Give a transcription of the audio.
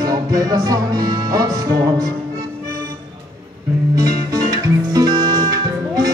Don't play the song of storms.